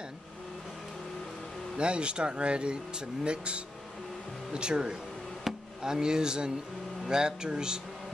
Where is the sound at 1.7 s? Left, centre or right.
Right.